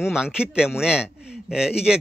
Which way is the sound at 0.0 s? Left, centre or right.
Centre.